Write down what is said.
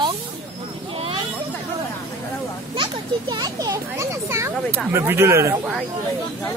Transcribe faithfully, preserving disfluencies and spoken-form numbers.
मैं वीडियो ले रहा।